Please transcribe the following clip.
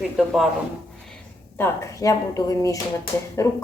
Добавимо. Так, я буду вимішувати руками.